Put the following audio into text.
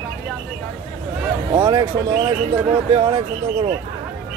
অনেক সুন্দর, অনেক সুন্দর মুরব্বী, অনেক সুন্দর গরু।